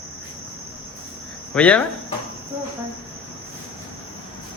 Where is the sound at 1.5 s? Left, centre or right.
Centre.